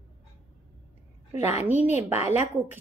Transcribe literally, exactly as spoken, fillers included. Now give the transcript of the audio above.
रानी ने बाला को।